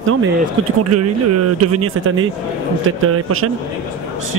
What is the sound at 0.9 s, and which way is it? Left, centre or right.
Speech, right.